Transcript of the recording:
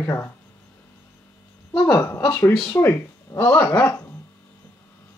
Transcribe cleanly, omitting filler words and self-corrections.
Love that. That's really sweet. I like that.